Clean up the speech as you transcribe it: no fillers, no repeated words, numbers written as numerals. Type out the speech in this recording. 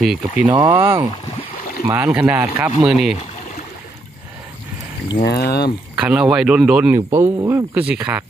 ถือกับพี่น้องหมานขนาดครับมือนี่ งาม คันเอาไว้ดนๆนี่ปุ๊บก็สิคัก